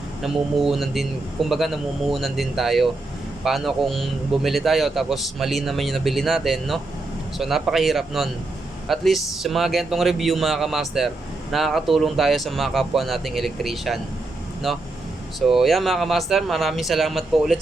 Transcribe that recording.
Namumuhunan din, kumbaga namumuhunan din tayo. Paano kung bumili tayo tapos mali naman yung nabili natin, no? So napakahirap nun. At least sa mga ganitong review, mga kamaster, nakakatulong tayo sa mga kapwa nating electrician, no? So yan, mga kamaster, maraming salamat po ulit.